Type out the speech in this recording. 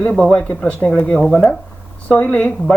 ಇಲ್ಲಿ ಬಹು ಆಯ್ಕೆ ಪ್ರಶ್ನೆಗಳಿಗೆ ಹೋಗೋಣ. ಸೊ ಇಲ್ಲಿ.